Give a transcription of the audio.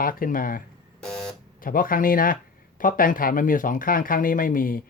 ขึ้นมา เฉพาะครั้งนี้นะ เพราะแปรงถ่านมันมีสองข้างข้างนี้ไม่มี